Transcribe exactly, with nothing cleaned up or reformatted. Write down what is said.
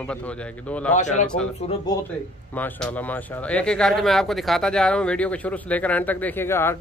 मोहब्बत हो जाएगी। दो लाख चालीस। खूबसूरत बहुत है। माशाल्लाह माशाल्लाह। एक एक करके मैं आपको दिखाता जा रहा हूँ, वीडियो को शुरू से लेकर एंड तक देखिएगा। हर।